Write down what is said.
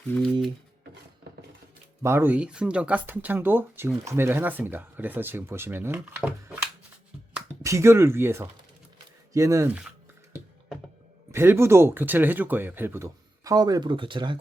이 마루이 순정 가스 탄창도 지금 구매를 해놨습니다. 그래서 지금 보시면은 비교를 위해서 얘는 밸브도 교체를 해줄 거예요. 밸브도 파워 밸브로 교체를 할.